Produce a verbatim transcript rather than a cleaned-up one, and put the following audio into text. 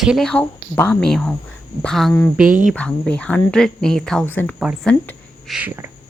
ছেলে হও বা মেয়ে হও, ভাঙবেই ভাঙবে, হান্ড্রেড নেই thousand percent sure.